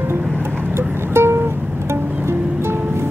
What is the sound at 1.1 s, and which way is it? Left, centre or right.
Music, right.